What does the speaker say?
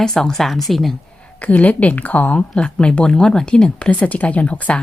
2341 คือเลขเด่นของหลักหน่วยบนงวดวันที่ 1 พฤศจิกายน 63